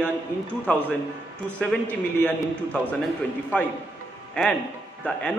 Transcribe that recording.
In 2000 to 70 million in 2025, and the annual